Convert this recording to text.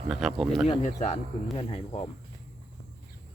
นะครับผม เฮ็ดเฮือนเฮ็ดศาลขึ้นเฮือนให้พร้อม